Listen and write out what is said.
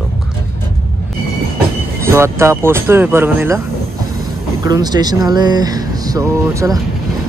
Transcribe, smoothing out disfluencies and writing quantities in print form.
सो आत्ता पोचतोय मी परभणीला. इकडून स्टेशन आलं आहे. सो चला.